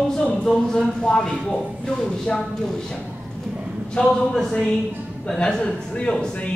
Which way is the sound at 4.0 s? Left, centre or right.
Centre.